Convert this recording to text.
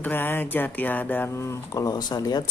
Derajat ya. Dan kalau saya lihat